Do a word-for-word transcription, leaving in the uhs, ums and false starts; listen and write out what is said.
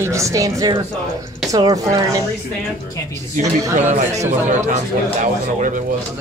He just stands there, solar flaring it. Can't be You can be curling like Solar Flare times one thousand or whatever it was.